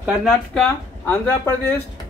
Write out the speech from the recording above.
Karnataka, Andhra Pradesh.